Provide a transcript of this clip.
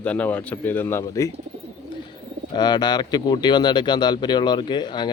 തന്നെ വാട്സപ്പ് ചെയ്ത് തന്നാൽ മതി. ഡയറക്റ്റ് കൂട്ടി വന്നെടുക്കാൻ താല്പര്യമുള്ളവർക്ക് അങ്ങനെ.